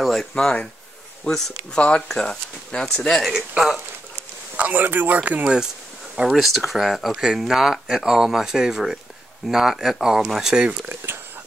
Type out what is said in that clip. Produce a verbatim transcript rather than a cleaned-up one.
I like mine with vodka. Now today, uh, I'm gonna be working with Aristocrat. Okay, not at all my favorite. Not at all my favorite.